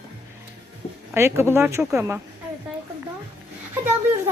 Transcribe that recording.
Ayakkabılar çok ama. Evet, ayakkabı da. Hadi alıyoruz.